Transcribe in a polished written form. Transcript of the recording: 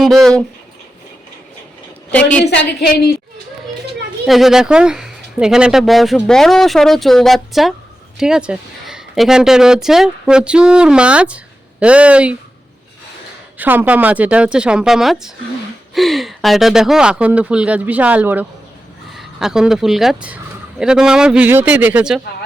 বউ আগে খেয়ে নি। এই যে দেখো, এখানে একটা বড় বড় সড়ো চৌবাচ্চা, ঠিক আছে? এখানটায় রয়েছে প্রচুর মাছ। এই শম্পা মাছ, এটা হচ্ছে শম্পা মাছ। আর এটা দেখো আকন্দ ফুল গাছ, বিশাল বড় আকন্দ ফুল গাছ। এটা তোমরা আমার ভিডিওতেই দেখেছো।